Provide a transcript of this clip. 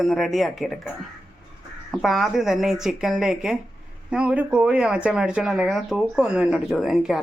ഒന്ന് റെഡിയാക്കിയെടുക്കാം. അപ്പോൾ ആദ്യം തന്നെ ഈ ചിക്കനിലേക്ക് ഞാൻ ഒരു കോഴിയാണ് മച്ചാൻ മേടിച്ചോണ്ട് വന്നേക്കുന്നത്. തൂക്കമൊന്നും എന്നോട് ചോദിച്ചു.